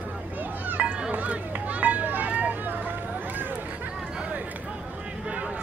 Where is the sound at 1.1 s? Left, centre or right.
Right.